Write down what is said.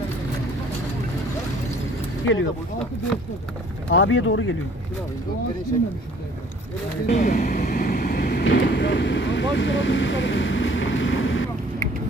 Geliyor. Abiye doğru geliyor.